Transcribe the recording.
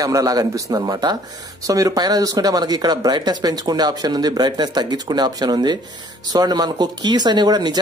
Camera లాగా అనిపిస్తుంది అనమాట. సో మీరు పైన చూసుకుంటే మనకి ఇక్కడ బ్రైట్నెస్ పెంచుకునే ఆప్షన్ ఉంది, బ్రైట్నెస్ తగ్గించుకునే ఆప్షన్ ఉంది. సో అండ్ మనకు కీస్ అన్ని కూడా.